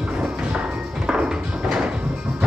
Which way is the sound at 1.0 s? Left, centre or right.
Centre.